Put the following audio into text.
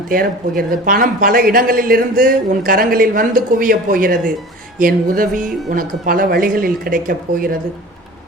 தேரப்போகிறது. பணம் பல இடங்களிலிருந்து உன் கரங்களில் வந்து குவியப் போகிறது. என் உதவி உனக்கு பல வழிகளில் கிடைக்கப் போகிறது.